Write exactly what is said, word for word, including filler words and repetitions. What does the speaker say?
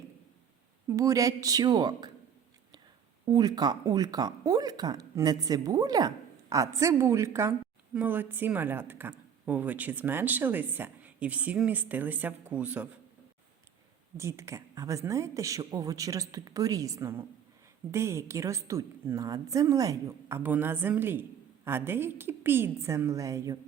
Бурячок. Улька, улька, улька, не цибуля, а цибулька. Молодці, малятка. Овочі зменшилися і всі вмістилися в кузов. Дітки, а ви знаєте, що овочі ростуть по-різному? Деякі ростуть над землею або на землі, а деякі під землею.